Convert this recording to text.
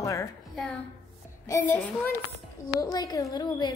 Yeah. And this one's look like a little bit.